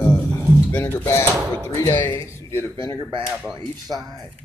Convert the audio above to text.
Vinegar bath for 3 days. We did a vinegar bath on each side.